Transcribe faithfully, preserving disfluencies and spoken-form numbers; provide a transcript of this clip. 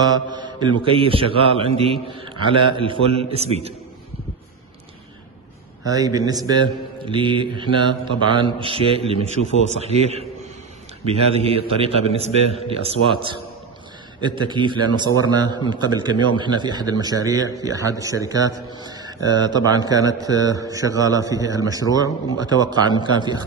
والمكيف شغال عندي على ال full speed. هاي بالنسبة لإحنا طبعا الشيء اللي بنشوفه صحيح بهذه الطريقة بالنسبة لأصوات التكييف، لأنه صورنا من قبل كم يوم إحنا في أحد المشاريع في أحد الشركات، طبعا كانت شغالة في المشروع، وأتوقع أنه كان في.